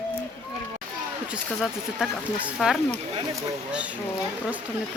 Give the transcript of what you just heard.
Хочу сказати, це так атмосферно, що просто не.